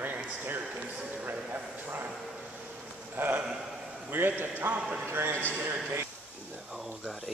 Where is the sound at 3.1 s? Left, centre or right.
Right.